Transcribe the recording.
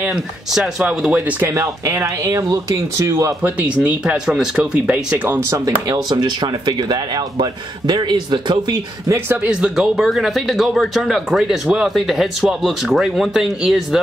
Am satisfied with the way this came out, and I am looking to put these knee pads from this Kofi Basic on something else. I'm just trying to figure that out, but there is the Kofi. Next up is the Goldberg, and I think the Goldberg turned out great as well. I think the head swap looks great. One thing is, though,